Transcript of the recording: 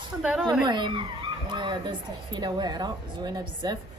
ضروري. المهم دازت الحفيله واعرة زوينة بزاف.